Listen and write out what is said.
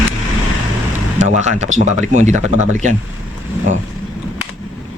Nahawakan, tapos mababalik mo, hindi dapat mababalik yan. Oh.